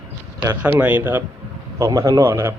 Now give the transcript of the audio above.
จากข้างในนะครับ ออกมาข้างนอกนะครับ